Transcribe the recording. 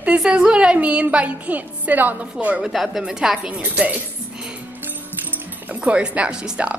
This is what I mean by you can't sit on the floor without them attacking your face. Of course, now she stopped.